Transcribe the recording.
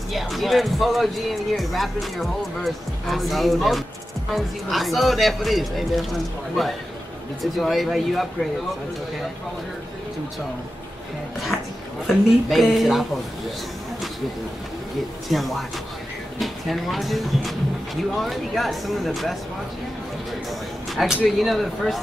Yeah. Even Polo G in here rapping your whole verse. Polo G, most times he was I sold that for this. Ain't that funny? What? The two-tone. But you upgraded, so it's okay. Two-tone. Felipe. Baby said I supposed to just get 10 watches. 10 watches? You already got some of the best watches. Actually, you know the first